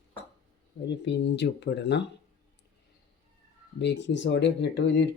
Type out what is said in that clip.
ഒരു pinch ഉപ്പിടണം. Baking സോഡയൊക്കെ ഇട്ടു. ഇനി.